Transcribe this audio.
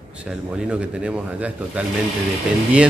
O sea, el molino que tenemos allá es totalmente dependiente.